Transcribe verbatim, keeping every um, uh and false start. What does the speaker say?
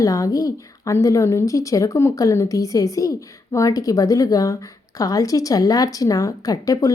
లాగి అందులో నుంచి చెరకు ముక్కలను తీసేసి వాటికి బదులుగా కాల్చి చల్లార్చిన కట్టెపుల్ల.